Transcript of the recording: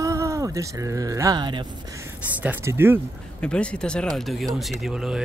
There's a lot of stuff to do. Me parece que está cerrado el Tokyo Dome City por lo que